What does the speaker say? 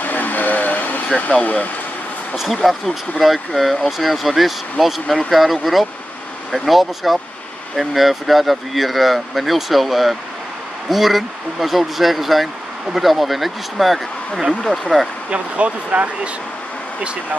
En zegt nou, als goed Achterhoeks gebruik, als er ergens wat is, los het met elkaar ook weer op. Het noaberschap. En vandaar dat we hier met een heel stel boeren, om het maar zo te zeggen, zijn, om het allemaal weer netjes te maken. En dan doen we dat graag. Ja, want de grote vraag is, is dit nou